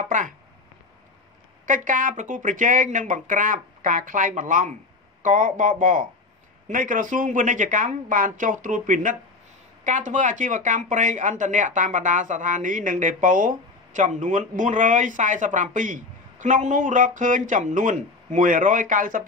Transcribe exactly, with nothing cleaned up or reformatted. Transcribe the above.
ប្រាស់។ កិច្ចការប្រកួតប្រជែងនិងបង្ក្រាបការក្លែងបន្លំកបបនៃក្រសួងពាណិជ្ជកម្មបានចុះត្រួតពិនិត្យការធ្វើអាជីវកម្មប្រេងឥន្ធនៈតាមបណ្ដាស្ថានីយ៍និងដេប៉ូចំនួនបួនរយសែសិបប្រាំពីរ ក្នុងនោះរកឃើញចំនួនមួយរយកៅសិប។